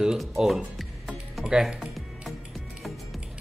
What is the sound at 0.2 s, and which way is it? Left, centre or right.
Music, centre.